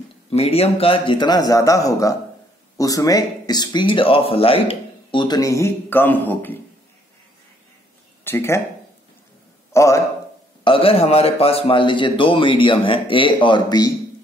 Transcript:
Medium का जितना ज्यादा होगा उसमें speed of light उतनी ही कम होगी, ठीक है। और अगर हमारे पास मान लीजिए दो मीडियम है ए और बी,